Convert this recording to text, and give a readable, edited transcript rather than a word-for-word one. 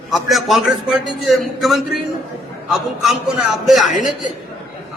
आपल्या काँग्रेस पार्टीचे मुख्यमंत्री, आपण काम कोण आहे? आपले आहे ना ते.